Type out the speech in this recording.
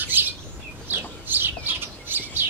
(no speech)